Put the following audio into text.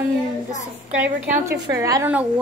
The subscriber counter for I don't know.